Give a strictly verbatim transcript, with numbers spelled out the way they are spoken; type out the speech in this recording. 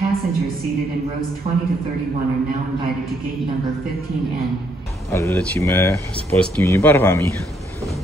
Passengers seated in rows twenty to thirty-one are now invited to gate number fifteen N. Ale lecimy z polskimi barwami.